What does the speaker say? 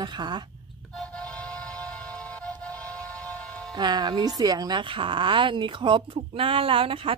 นะคะ มีเสียงนะคะนี่ครบทุกหน้าแล้วนะคะ